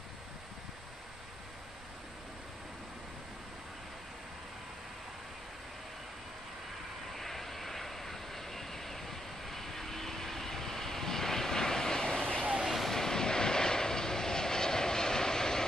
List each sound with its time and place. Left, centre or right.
7.2 s vehicle: centre; by 12.4 s left
12.7 s vehicle: centre